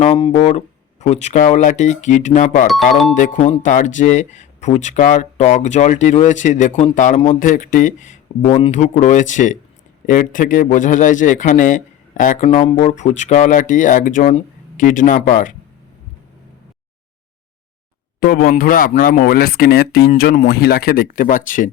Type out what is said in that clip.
নম্বর ফুচকাওয়ালাটি kidnapper, কারণ দেখুন তার যে ফুচকার টক জলটি রয়েছে, দেখুন তার মধ্যে একটি বন্দুক রয়েছে। এর থেকে বোঝা যায় যে এখানে 1 নম্বর ফুচকাওয়ালাটি একজন কিডন্যাপার। তো বন্ধুরা, আপনারা মোবাইলের স্ক্রিনে তিনজন মহিলাকে দেখতে পাচ্ছেন।